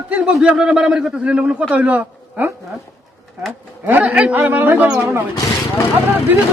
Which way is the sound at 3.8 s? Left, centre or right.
Right.